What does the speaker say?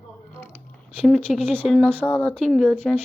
Şimdi çekici seni nasıl ağlatayım göreceksin.